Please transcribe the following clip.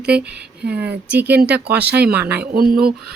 চিকেনটা কষাই মানায়, অন্য।